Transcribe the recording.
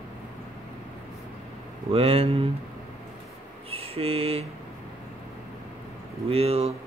When she will.